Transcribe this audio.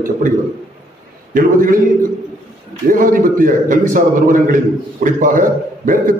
அழைக்கப்படுகிறது. 70களில் ஏகாதிபத்திய கல்விசார் நிறுவனங்களில், குறிப்பாக மேற்கு